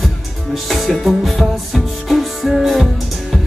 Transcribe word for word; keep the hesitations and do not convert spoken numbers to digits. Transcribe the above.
Mas se é tão fácil escurecer.